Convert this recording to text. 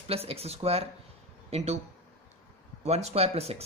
Plus x square into 1 square plus x.